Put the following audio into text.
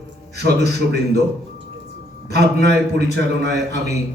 সদস্যবৃন্দ, ভাবনায় পরিচালনায় আমি।